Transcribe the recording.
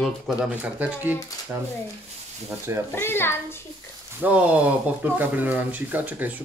Odkładamy karteczki. Tam. Zobaczę, ja poszukam. Brylancik. No, powtórka brylancika. Czekaj,